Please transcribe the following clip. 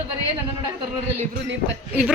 ಬರೀ ನನ್ನ ನೋಡಾಕತ್ತಾರ ನೋಡ್ರಿ ಅಲ್ಲಿ ಇಬ್ರು ನಿಂತ. ಇಬ್ರು.